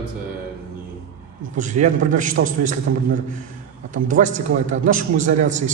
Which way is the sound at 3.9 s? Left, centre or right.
Right.